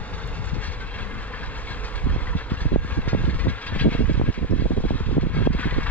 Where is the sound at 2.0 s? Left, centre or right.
Left.